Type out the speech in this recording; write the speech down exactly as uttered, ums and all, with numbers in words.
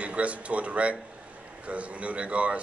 Aggressive toward the rack because we knew their guards.